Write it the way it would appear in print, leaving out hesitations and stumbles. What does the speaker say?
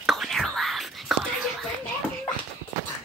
Go in there laugh. Go in there laugh.